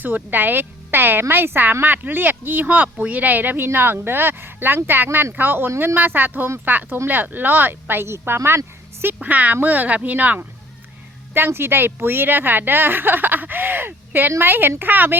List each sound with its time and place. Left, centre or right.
0.0 s speech: right
3.7 s speech: right
8.4 s a sound: right
9.2 s speech: right
11.3 s speech: right